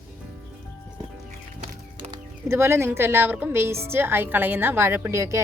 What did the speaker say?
ഇതുപോലെ നിങ്ങൾക്ക് എല്ലാവർക്കും വേസ്റ്റ് ആയി കളയുന്ന വാഴപ്പിണ്ടിയൊക്കെ